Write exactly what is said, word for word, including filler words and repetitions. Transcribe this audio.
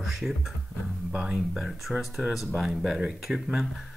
Ship, um, buying better thrusters, buying better equipment.